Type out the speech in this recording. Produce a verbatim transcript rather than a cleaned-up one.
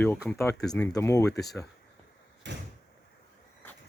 Його контакти, з ним домовитися.